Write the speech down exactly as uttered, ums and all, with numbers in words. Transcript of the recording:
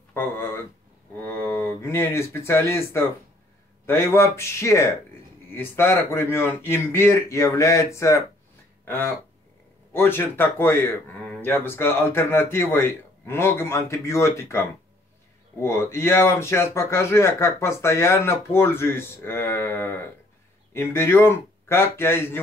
По мнению специалистов, да и вообще из старых времен имбирь является э, очень такой, я бы сказал, альтернативой многим антибиотикам. Вот. И я вам сейчас покажу, я как постоянно пользуюсь э, имбирем, как я из него.